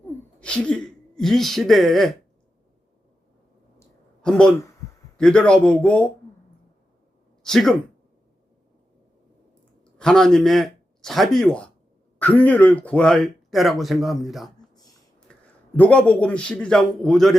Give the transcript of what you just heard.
시기, 이 시대에 한번 되돌아보고 지금 하나님의 자비와 긍휼을 구할 때라고 생각합니다. 누가복음 12장 5절에.